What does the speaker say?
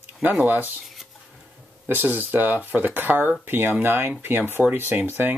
Nonetheless, this is for the car, PM9, PM40, same thing.